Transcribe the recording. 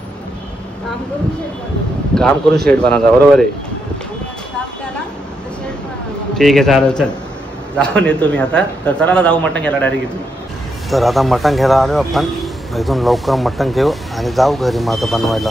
काम करून शेट बनवायचं. काम करून शेट बनायचा, बरोबर आहे. काम केला तर शेट बनवायचा. ठीक आहे, चालेल, चल जाऊन येतो मी आता. तर चला आता जाऊ मटण घ्यायला डायरेक्ट इथून. तर आता मटण घ्यायला आलो आपण. इथून लवकर मटण घेऊ आणि जाऊ घरी मग आता बनवायला.